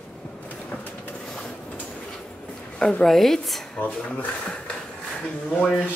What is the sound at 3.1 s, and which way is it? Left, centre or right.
Speech, centre.